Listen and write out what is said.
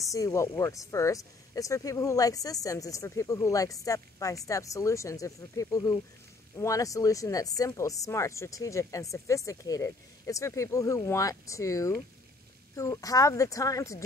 See what works first. It's for people who like systems. It's for people who like step-by-step solutions. It's for people who want a solution that's simple, smart, strategic, and sophisticated. It's for people who have the time to do